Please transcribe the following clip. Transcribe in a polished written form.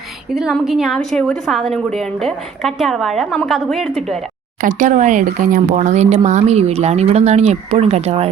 ഇതിൽ നമുക്കിനി ആവശ്യമായ ഒരു സാധനം കൂടിയുണ്ട്, കറ്റാർവാഴ. നമുക്കത് പോയി എടുത്തിട്ട് വരാം. കറ്റാർവാഴ എടുക്കാൻ ഞാൻ പോണത് എന്റെ മാമിയുടെ വീട്ടിലാണ്. ഇവിടെ നിന്നാണ് ഞാൻ എപ്പോഴും കറ്റാർവാഴ.